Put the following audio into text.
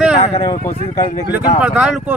क्या करें, कोशिश करें, लेकिन प्रधान को।